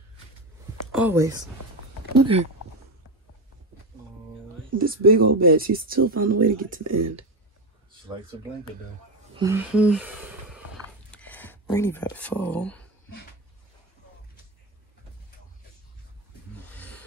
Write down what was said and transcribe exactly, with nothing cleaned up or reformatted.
Always. Look at her. This big old bed. She still found a way to get to the end. She likes her blanket though. Mm-hmm. Rainy about to fall.